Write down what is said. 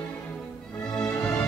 (no speech)